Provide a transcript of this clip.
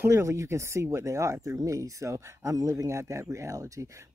Clearly you can see what they are through me. So I'm living out that reality.